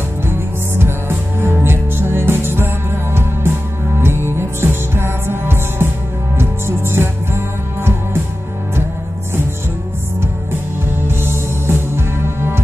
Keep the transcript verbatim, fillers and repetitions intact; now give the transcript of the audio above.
Blisko, nie czynić dobra i nie przeszkadzać, i czuć, jak wokół traci wszystko.